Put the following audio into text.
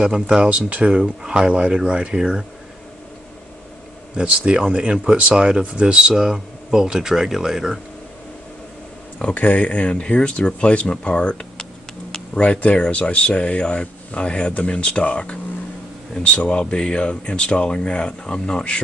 7002 highlighted right here. That's on the input side of this voltage regulator. Okay, and here's the replacement part right there. As I say, I had them in stock, and so I'll be installing that. I'm not sure.